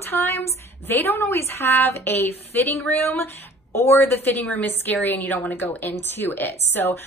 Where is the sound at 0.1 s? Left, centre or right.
Left.